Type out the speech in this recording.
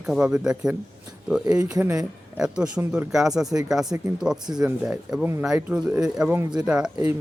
ভাবে দেখেন। তো এইখানে এত সুন্দর গাছ আছে, এই গাছে কিন্তু অক্সিজেন দেয় এবং নাইট্রোজেন, এবং যেটা এই।